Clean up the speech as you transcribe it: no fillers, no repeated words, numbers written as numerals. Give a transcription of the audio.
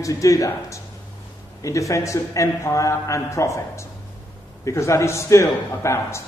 To do that in defence of empire and profit, because that is still about